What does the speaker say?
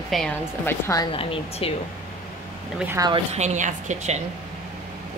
Fans, and by ton, I mean two. And then we have our tiny ass kitchen.